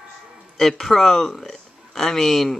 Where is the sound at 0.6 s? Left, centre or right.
Centre.